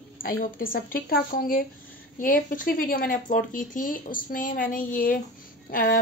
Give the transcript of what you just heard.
I hope कि सब ठीक ठाक होंगे। ये पिछली वीडियो मैंने अपलोड की थी, उसमें मैंने ये।